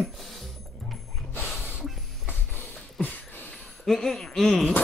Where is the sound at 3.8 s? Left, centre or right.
Centre.